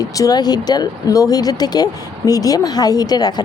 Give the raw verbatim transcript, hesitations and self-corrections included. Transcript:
চুলার হিটটা লো হিটের থেকে মিডিয়াম হাই হিটে রাখার।